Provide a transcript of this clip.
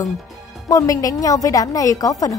Một mình đánh nhau với đám này có phần.